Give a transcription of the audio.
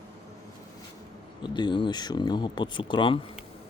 Подивимося, що в нього по цукрам.